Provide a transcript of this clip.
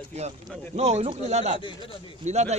No, look the ladder. The ladder.